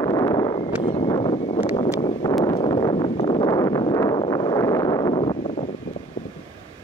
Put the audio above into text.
(no speech)